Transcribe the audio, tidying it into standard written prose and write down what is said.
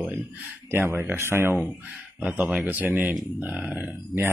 होइन, त्यहाँ भएका सयौं तपाईँको चाहिँ नि।